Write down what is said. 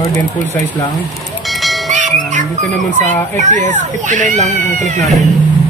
Then full size lang. Yan. Dito naman sa FPS, 59 lang ang click natin.